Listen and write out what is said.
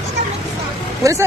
What is that?